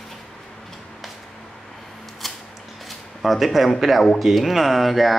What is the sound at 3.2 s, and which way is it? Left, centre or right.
Speech, centre.